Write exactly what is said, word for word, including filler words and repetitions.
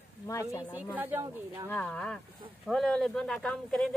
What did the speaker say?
माशाअल्लाह। सीख ना जाऊंगी ना। हाँ, होले होले बंदा काम करे।